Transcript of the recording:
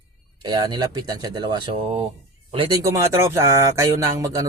Kaya nilapitan siya dalawa. So ulitin ko mga trops, kayo na ang mag-ano.